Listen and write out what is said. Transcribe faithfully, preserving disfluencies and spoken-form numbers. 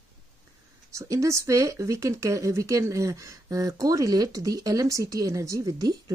So in this way we can we can uh, uh, correlate the L M C T energy with the